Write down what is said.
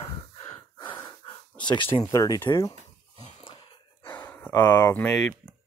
1632. Made.